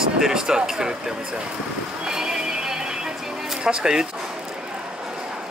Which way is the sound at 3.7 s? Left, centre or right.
Centre.